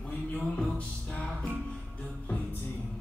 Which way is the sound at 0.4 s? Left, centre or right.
Centre.